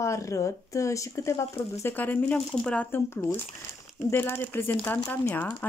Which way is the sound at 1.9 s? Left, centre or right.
Left.